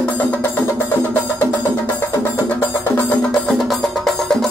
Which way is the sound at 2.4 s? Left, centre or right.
Left.